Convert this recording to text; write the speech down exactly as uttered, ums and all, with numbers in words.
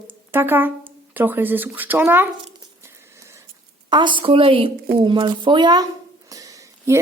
taka, trochę zezłuszczona. A z kolei u Malfoya.